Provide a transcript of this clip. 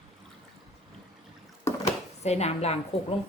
ใส่น้ำล้างโคกลง